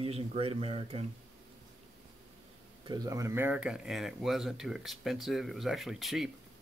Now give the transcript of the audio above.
Using Great American because I'm an American and it wasn't too expensive. It was actually cheap.